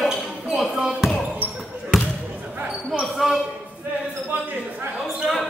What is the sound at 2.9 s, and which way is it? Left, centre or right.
Basketball bounce, centre.